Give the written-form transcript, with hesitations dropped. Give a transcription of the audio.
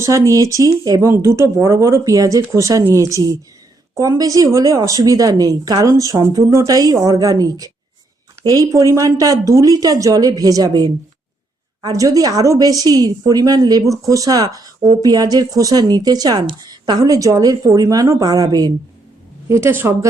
খোসা নিয়েছি এবং দুটো বড় বড় পেঁয়াজের খোসা নিয়েছি। কম বেশি হলে অসুবিধা নেই, কারণ সম্পূর্ণটাই অর্গানিক। এই পরিমাণটা 2 লিটার জলে ভেজাবেন। আর যদি আরও বেশি পরিমাণ লেবুর খোসা ও পেঁয়াজের খোসা নিতে চান, তাহলে জলের পরিমাণও বাড়াবেন। এটা সব।